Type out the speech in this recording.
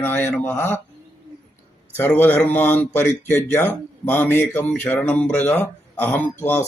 ನಮಃ. ಸರ್ವಧರ್ಮಾನ್ ಪರಿತ್ಯಜ್ಯ ಮಾಮೇಕಂ ಶರಣಂ ವ್ರಜ ಅಹಂ ತ್ವಾ.